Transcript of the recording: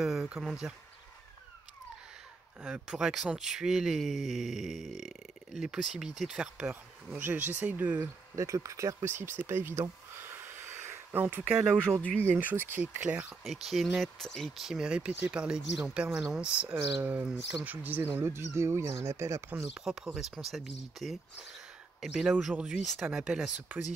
Comment dire, pour accentuer les possibilités de faire peur. J'essaye d'être le plus clair possible, c'est pas évident. Mais en tout cas, là aujourd'hui, il y a une chose qui est claire et qui est nette et qui m'est répétée par les guides en permanence. Comme je vous le disais dans l'autre vidéo, il y a un appel à prendre nos propres responsabilités. Et bien là aujourd'hui, c'est un appel à se positionner.